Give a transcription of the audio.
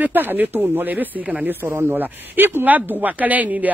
Bɛ taa ka ne to o nɔ la, i bɛ segin ka na ne sɔrɔ o nɔ la. I kun ka dugumakala ye nin de ye.